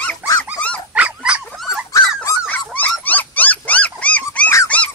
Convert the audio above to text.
(no speech)